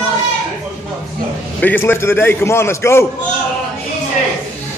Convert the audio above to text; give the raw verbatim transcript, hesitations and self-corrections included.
Biggest lift of the day, come on, let's go.